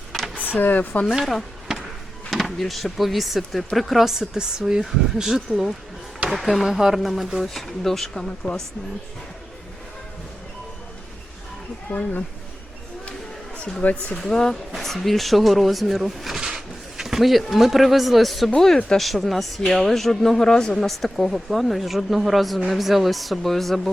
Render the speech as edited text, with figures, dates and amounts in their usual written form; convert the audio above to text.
Це фанера. Більше повісити, прикрасити своє житло такими гарними дошками класними. Прикольно. Ці 22, ці більшого розміру. Ми привезли з собою те, що в нас є, але жодного разу у нас такого плану, жодного разу не взяли з собою, забули.